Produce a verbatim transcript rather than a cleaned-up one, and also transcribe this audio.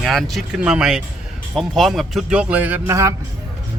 งานชิดขึ้นมาใหม่ พร้อมๆกับชุดยกเลยกันนะครับ